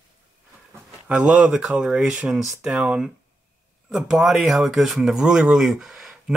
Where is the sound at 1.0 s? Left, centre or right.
Centre.